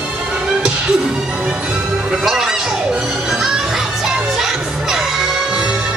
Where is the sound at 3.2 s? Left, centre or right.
Centre.